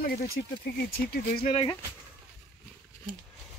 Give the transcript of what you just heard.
নাকি তুই ছিপটা থেকে ছিপটি ধরিস না রেখে।